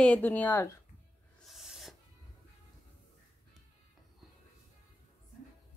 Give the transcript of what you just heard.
দুনিয়ার।